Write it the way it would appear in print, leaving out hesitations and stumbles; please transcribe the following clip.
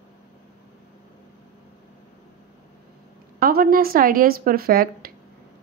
Our next idea is perfect.